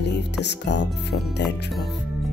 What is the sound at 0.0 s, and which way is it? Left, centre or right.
Speech, left.